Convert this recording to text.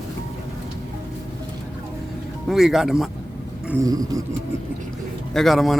Wi̱i̱ gat ma. Ɛ gat ma.